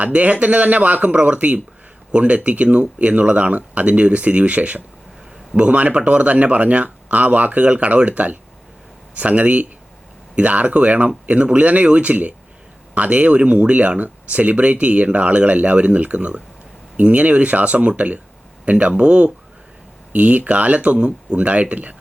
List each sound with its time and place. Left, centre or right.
0.0 s speech: right